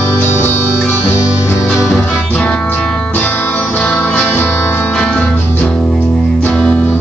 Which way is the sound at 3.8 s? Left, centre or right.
Left.